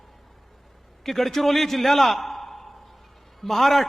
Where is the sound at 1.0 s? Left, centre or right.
Centre.